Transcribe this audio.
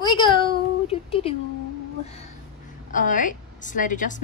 We go. Do, do, do. All right, slight adjustment.